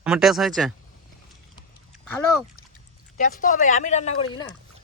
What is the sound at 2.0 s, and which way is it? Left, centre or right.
Speech, centre.